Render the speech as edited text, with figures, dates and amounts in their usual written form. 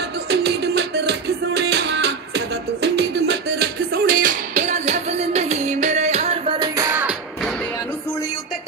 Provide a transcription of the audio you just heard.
तू उम्मीद मत रख सोहणिया, ज्यादा तू उम्मीद मत रख सोहणिया, तेरा लेवल नहीं मेरे यार वर्गा। मुंडियां नूं सूली उत्ते।